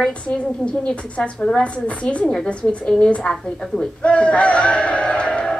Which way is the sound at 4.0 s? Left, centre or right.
Left.